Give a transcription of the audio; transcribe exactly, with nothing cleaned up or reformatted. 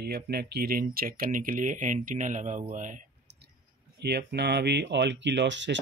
ये अपना की रेंज चेक करने के लिए एंटीना लगा हुआ है। ये अपना अभी ऑल की लॉस।